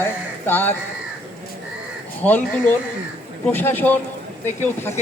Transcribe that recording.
তার হলগুলোর প্রশাসন কেউ থাকে।